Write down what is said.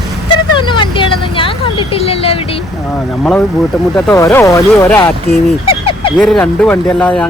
ഇത്ര തോന്നുന്ന വണ്ടികളൊന്നും ഞാൻ കണ്ടിട്ടില്ലല്ലോ ഇവിടെ. നമ്മളെ വീട്ടുമുറ്റത്തെ ഓരോ ഓലി ഓരോ ആക്റ്റീവി, ഈ ഒരു രണ്ട് വണ്ടിയല്ലാതെ ഞാൻ.